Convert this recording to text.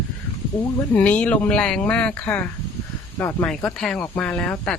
อู้วันนี้ลมแรงมากค่ะ หลอดใหม่ก็แทงออกมาแล้วแต่